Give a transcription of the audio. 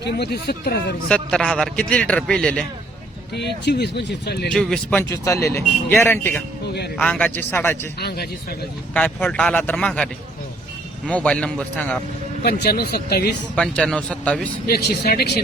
किंमत 70,000 रुपये. 70,000. किती लिटर पिलेले? ती 24-25 चाललेले. 24-25 चाललेले. गॅरंटी का? हो, गॅरंटी. अंगाची, साडाची? अंगाची, साडाची. काय फॉल्ट आला तर माघारी? हो. मोबाईल नंबर सांगा. 9527. 9527. 160 100.